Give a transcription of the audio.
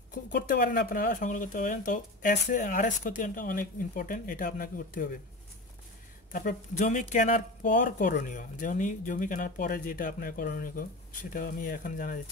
করতে পারেন, আপনারা সংগ্রহ করতে পারেন। তো RS খতিয়ানটা অনেক ইম্পর্টেন্ট, এটা আপনাকে করতে হবে। তারপর জমি কেনার পর করণীয়, জমি কেনার পরে যেটা আপনার করণীয় সেটা আমি এখন জানা যাচ্ছে।